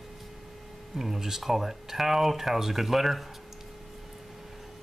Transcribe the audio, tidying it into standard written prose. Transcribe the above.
And we'll just call that tau. Tau is a good letter.